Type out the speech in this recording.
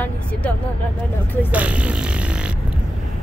On YouTube. No, no, no, no, no, please don't.